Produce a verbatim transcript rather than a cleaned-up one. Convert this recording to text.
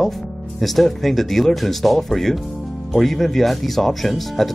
Instead of paying the dealer to install it for you? Or even if you add these options at the